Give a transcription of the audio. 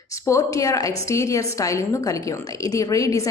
Sportier exterior styling ను కలిగి ఉంది. ఇది రీడిజైన్.